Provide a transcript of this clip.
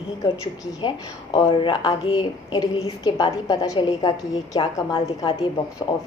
कर चुकी है और आगे रिलीज़ के बाद ही पता चलेगा कि ये क्या कमाल दिखाती है बॉक्स ऑफिस।